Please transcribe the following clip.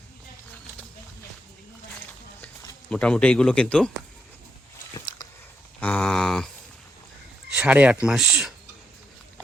মোটামুটি এগুলো কিন্তু 8.5 মাস।